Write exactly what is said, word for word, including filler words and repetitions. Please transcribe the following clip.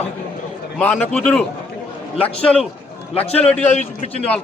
మా అన్న కూతురు లక్షలు లక్షలు పెట్టి చదివించింది వాళ్ళ.